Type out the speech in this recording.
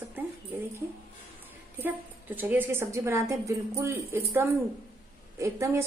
सकते हैं, ये देखिए, ठीक है। तो चलिए इसकी सब्जी बनाते हैं। बिल्कुल एकदम एकदम ये।